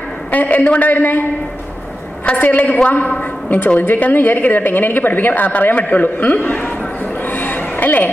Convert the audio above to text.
എന്തുകൊണ്ടാണ് വരുന്നത്? ഫസ്റ്റ് ഇയറിലേക്ക് പോവാം. ഞാൻ ചോദിച്ചേക്കാന്ന് വിചാരിക്കരുത് കേട്ടോ, ഇങ്ങനെ എനിക്ക് പഠിപ്പിക്കാൻ പറയാൻ പറ്റുള്ളൂ, അല്ലേ?